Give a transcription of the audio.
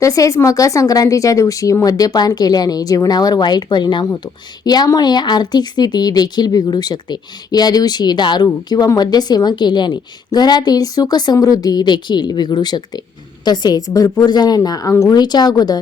तसेच मकर संक्रांतीच्या दिवशी मद्यपान केल्याने जीवनावर वाईट परिणाम होतो. यामुळे आर्थिक स्थिती देखील बिघडू शकते. या दिवशी दारू किंवा मद्यसेवन केल्याने घरातील सुख समृद्धी देखील बिघडू शकते. तसेच भरपूर जणांना आंघोळीच्या अगोदर.